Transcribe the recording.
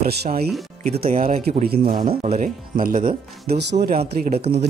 ഫ്രഷായി ഇത് തയ്യാറാക്കി കുടിക്കുന്നതാണ് വളരെ നല്ലത്. ദിവസവും രാത്രി കിടക്കുന്നതിന്